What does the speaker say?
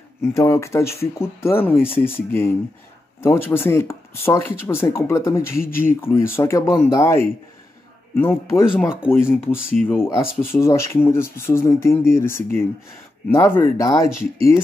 Então é o que tá dificultando vencer esse game. Então, tipo assim, só que, tipo assim, é completamente ridículo isso. Só que a Bandai não pôs uma coisa impossível. As pessoas, eu acho que muitas pessoas não entenderam esse game. Na verdade,